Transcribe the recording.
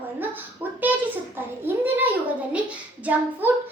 ಉತ್ತೇಜಿಸುತ್ತಾರೆ. ಇಂದಿನ ಯುಗದಲ್ಲಿ junk food.